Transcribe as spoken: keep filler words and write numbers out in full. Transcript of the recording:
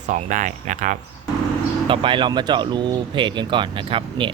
สอง ได้นะครับ ต่อไปเรามาเจาะรูเพจกันก่อนนะครับเนี่ย